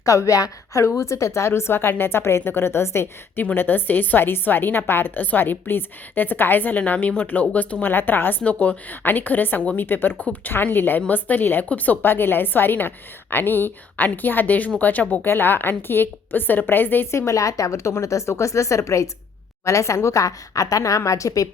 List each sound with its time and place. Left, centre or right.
0.0 s a woman's voice: left
3.5 s a woman's voice: left
17.1 s speech: left